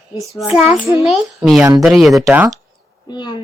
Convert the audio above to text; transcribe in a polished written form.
విశ్వాసమే మీ అందరి ఎదుట మీ.